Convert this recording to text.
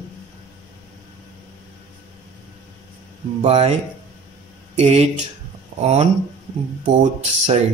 By 8 on both sides.